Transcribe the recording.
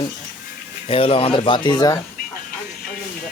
এ হলো আমাদের বাতিজা।